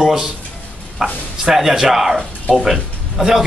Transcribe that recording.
Roast, slightly ajar, open. I said, okay.